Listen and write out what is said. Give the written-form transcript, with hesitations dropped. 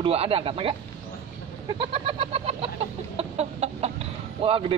Dua ada angkatnya nggak? Wah, gede.